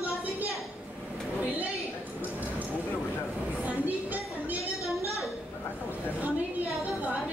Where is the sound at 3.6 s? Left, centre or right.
Right.